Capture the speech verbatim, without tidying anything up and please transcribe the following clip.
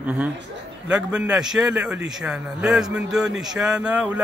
لق منا شيلة وليشانا لازم من دوني شانا ولا.